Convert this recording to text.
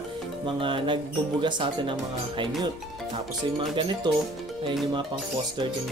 Mga nagbubuga sa atin ng mga high mute. Tapos yung mga ganito, ayun yung mga pang-foster din.